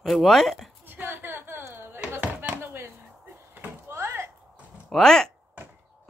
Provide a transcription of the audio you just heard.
Wait, what? That must have been the wind. What? What?